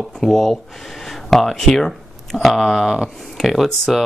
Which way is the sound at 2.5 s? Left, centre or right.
Centre.